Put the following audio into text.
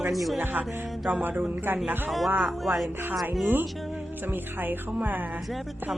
กันอยู่นะคะ เรามารุ้นกันนะคะว่าวาเลนไทน์นี้จะมีใครเข้ามาทำ